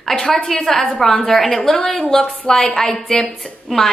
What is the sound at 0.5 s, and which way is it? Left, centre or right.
Speech, centre.